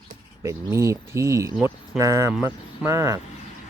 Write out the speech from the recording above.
เป็นมีดที่งดงามมากๆ